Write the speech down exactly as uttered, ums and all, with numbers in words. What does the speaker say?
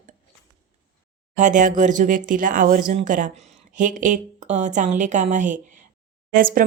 एखाद्या गरजू व्यक्तीला आवर्जून करा. हे एक चांगले काम आहे. त्याचप्रमाणे.